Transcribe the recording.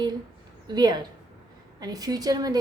Wear. आणि फ्युचरमध्ये.